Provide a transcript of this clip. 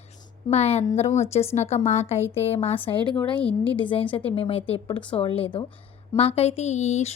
మా అందరం వచ్చేసినాక మాకైతే మా సైడ్ కూడా ఇన్ని డిజైన్స్ అయితే మేమైతే ఎప్పుడు చూడలేదు. మాకైతే ఈ.